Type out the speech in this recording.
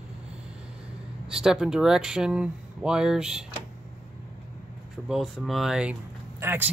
Step and direction wires for both of my